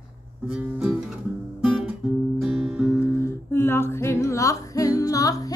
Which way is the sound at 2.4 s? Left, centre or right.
Centre.